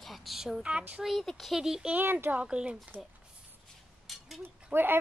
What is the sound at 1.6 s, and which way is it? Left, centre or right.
Speech, centre.